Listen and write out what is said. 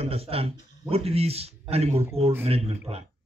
Understand what is animal called management plan.